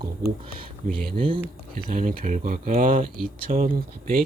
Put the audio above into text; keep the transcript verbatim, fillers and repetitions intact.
거고, 그럼 얘는 계산하는 결과가 이천구백.